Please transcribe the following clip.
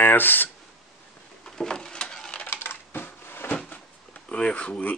If we